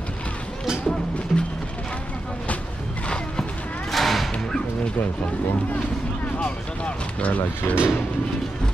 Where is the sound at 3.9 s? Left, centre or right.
Centre.